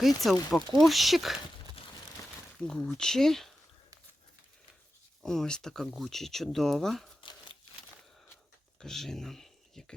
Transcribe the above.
Киця упаковщик. Гуччі. Ось така Гуччі чудова. Покажи нам, який.